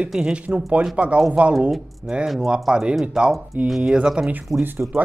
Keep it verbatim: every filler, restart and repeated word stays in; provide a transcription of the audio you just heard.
Tem gente que não pode pagar o valor, né, no aparelho e tal, e exatamente por isso que eu tô